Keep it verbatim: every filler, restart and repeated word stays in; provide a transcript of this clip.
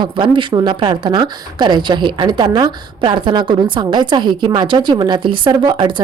भगवान विष्णूंना प्रार्थना करायची आहे आणि त्यांना प्रार्थना करून सांगायचं आहे की माझ्या जीवनातील सर्व अडचणी.